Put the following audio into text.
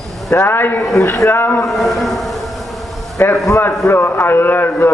তাই ইসলাম একমাত্র আল্লাহর।